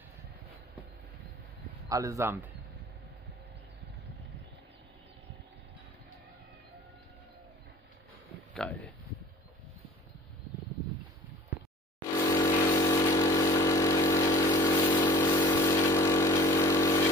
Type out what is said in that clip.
Allesamt. Geil.